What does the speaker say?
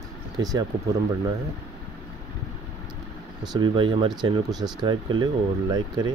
कैसे आपको फॉर्म भरना है। तो सभी भाई हमारे चैनल को सब्सक्राइब कर ले और लाइक करें।